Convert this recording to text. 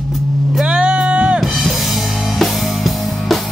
Yeah!